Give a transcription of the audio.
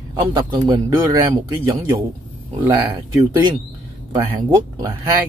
Ông Tập Cận Bình đưa ra một cái dẫn dụ là Triều Tiên và Hàn Quốc là hai.